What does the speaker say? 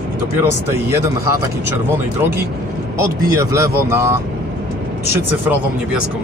I dopiero z tej 1H, takiej czerwonej drogi, odbiję w lewo na trzycyfrową niebieską.